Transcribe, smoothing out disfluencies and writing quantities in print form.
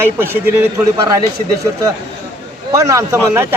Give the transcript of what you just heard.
काही पैसे दिले नाही, थोडेफार राहिले सिद्धेश्वरचं. पण आमचं म्हणणं आहे.